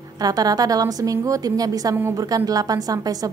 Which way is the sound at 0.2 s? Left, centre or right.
Right.